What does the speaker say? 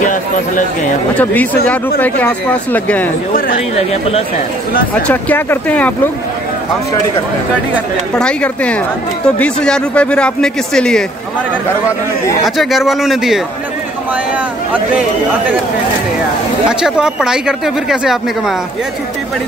के आसपास लग गए हैं। अच्छा, 20,000 रुपए के आसपास लग गए हैं। ऊपर ही लगे, प्लस है। अच्छा, क्या करते हैं आप लोग? हम स्टडी करते हैं। पढ़ाई करते हैं। तो 20,000 रुपए फिर आपने किससे लिए? हमारे घर वालों ने दिए। अच्छा, घर वालों ने दिए। अच्छा, तो आप पढ़ाई करते हो, फिर कैसे आपने कमाया? ये छुट्टी पड़ी।